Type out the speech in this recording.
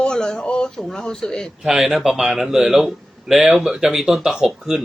เลยโอ้สูง161 ใช่นั่นประมาณนั้นเลยแล้วจะมีต้นตะขบขึ้น